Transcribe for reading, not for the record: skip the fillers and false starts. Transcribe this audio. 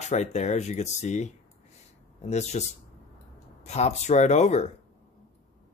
Right there, as you can see, and this just pops right over.